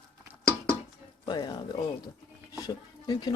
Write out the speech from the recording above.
Bayağı bir oldu. Şu mümkün.